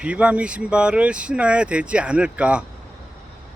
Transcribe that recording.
비바미 신발을 신어야 되지 않을까.